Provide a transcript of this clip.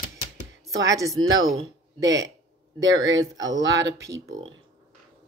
So I just know that there is a lot of people.